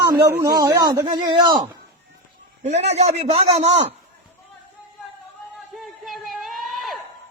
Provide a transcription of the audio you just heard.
မလုပ်ဘူးနော်။ ဟေ့အောင် သူငယ်ချင်း ဟေ့အောင်။ မင်းလက်နက်ချပြီး ဖမ်းခံပါ။